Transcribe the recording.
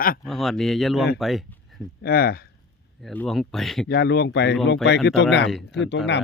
มาฮอดนี่อย่าล่วงไป เออ อย่าล่วงไป อย่าล่วงไป ล่วงไปคือตกน้ำ คือตกน้ำ